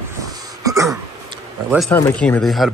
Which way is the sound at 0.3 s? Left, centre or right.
Centre.